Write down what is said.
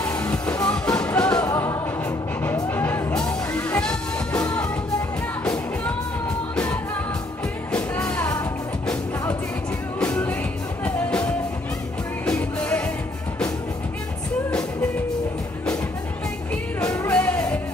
From the door. Now that I know that I'm without, how did you leave me breathing into me and make it real?